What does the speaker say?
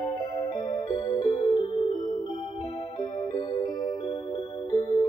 (no speech)